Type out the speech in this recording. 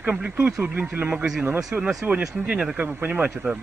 Комплектуется удлинителем магазина, но на сегодняшний день это, как бы, понимаете, это